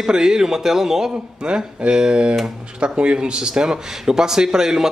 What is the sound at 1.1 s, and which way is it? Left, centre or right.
Speech, right.